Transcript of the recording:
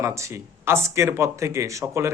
জানাচ্ছি, আজকের পর থেকে সকলের।